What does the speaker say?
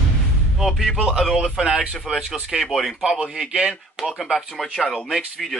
Hello people and all the fanatics of electrical skateboarding, Pavel here again. Welcome back to my channel. Next video.